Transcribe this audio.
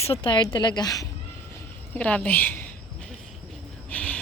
So tired talaga. Grabe.